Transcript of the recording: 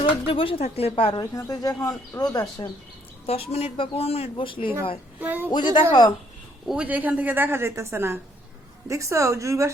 রোদ্রে বসে থাকলে পারো, এখানে তো যখন রোদ আসে 10 মিনিট বা 15 মিনিট বসলেই হয়। ওই যে দেখো, ওই যে এখান থেকে দেখা যাইতেছে না, দেখছো? জুই।